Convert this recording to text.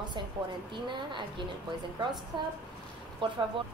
En cuarentena aquí en el Boys and Girls Club. Por favor.